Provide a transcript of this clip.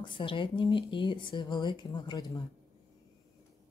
З середніми і з великими грудьми.